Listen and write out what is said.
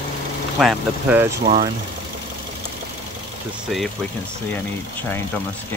Clamp the purge line to see if we can see any change on the scan.